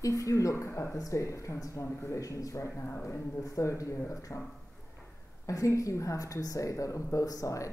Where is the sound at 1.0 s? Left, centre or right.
Left.